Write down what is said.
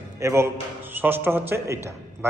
এবং ষষ্ঠ হচ্ছে এইটা।